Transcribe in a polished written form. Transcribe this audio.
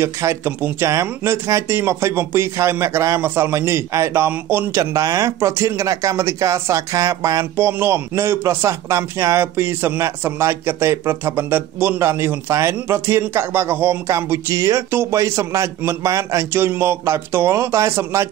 ខេត្តកំពង់ចាម នៅថ្ងៃទី27ខែមករាម្សិលមិញនេះ។ ឯកឧត្តមអ៊ុនចន្ទា ប្រធានគណៈកម្មាធិការសាខា បានពំនាំនៅប្រសាសន៍ផ្ដាំផ្ញើពីសំណាក់សម្ដេចគតិព្រឹទ្ធបណ្ឌិតប៊ុនរ៉ានីហ៊ុនសែន ប្រធានកាកបាទក្រហមកម្ពុជា។ ទោះបីសម្ដេចមិនបានអញ្ជើញមកដោយផ្ទាល់ តែសម្ដេច